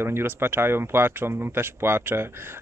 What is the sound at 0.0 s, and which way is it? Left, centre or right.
Speech, right.